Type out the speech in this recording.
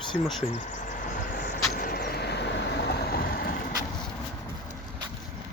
Всій машині.